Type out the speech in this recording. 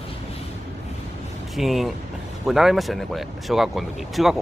金。これ習いましたよね、これ。小学校の時。中学校。